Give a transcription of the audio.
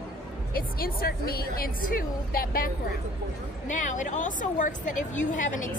It's insert me into that background. Now, it also works that if you have an